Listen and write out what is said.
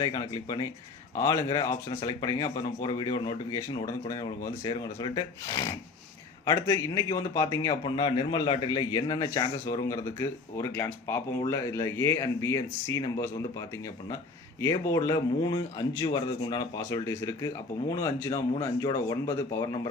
ஐக்கானை கிளிக் பண்ணி ஆளுங்கிற ஆப்ஷனை செலக்ட் பண்ணிங்க. அப்போ நம்ம போகிற வீடியோ நோட்டிஃபிகேஷன் உடனுக்குடனே உங்களுக்கு வந்து சேருங்கிற சொல்லிட்டு, அடுத்து இன்றைக்கி வந்து பார்த்தீங்க அப்படின்னா நிர்மல் லாட்டரியில் என்னென்ன சான்சஸ் வருங்கிறதுக்கு ஒரு கிளான்ஸ் பார்ப்போம். உள்ள இதில் A and B and C numbers வந்து பார்த்தீங்க அப்படின்னா ஏ போர்டில் 3 5 வர்றதுக்கு உண்டான பாசிபிலிட்டிஸ் இருக்குது. அப்போ 3 5னா 3 5ஓட 9 பவர் நம்பர்.